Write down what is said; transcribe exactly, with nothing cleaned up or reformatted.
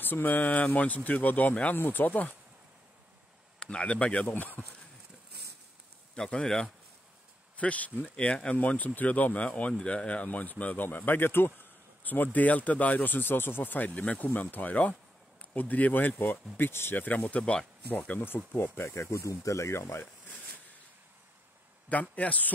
Som er en mann som trodde var dame igjen. Motsatt, da. Nei, det er begge damer. Ja, kan gjøre. Førsten er en mann som tror er dame, og andre er en mann som er dame. Begge to som har delt det der og syns det var så forferdelig med kommentarer, og driver og holder på å bitche frem og tilbake når folk påpeker hvor dumt det greiene der er. De er så